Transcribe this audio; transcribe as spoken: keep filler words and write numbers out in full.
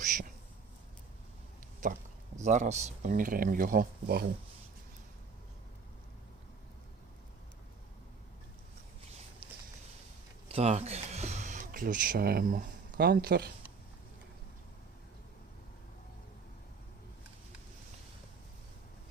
Так, зараз поміряємо його вагу. Так, включаємо кантер.